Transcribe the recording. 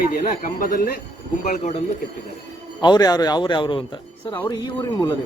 ಇದೆಯಲ್ಲ, ಕಂಬದಲ್ಲೇ ಗುಂಬಳಗೌಡನ್ನು ಕೆತ್ತಿದ್ದಾರೆ. ಅವ್ರು ಯಾರು, ಯಾವ್ರು ಯಾರು ಅಂತ? ಸರ್, ಅವರು ಈ ಊರಿನ ಮೂಲ.